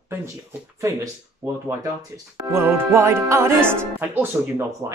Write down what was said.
Bengio, famous worldwide artist. Worldwide artist! And also you know who I